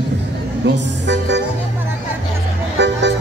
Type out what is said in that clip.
Dos.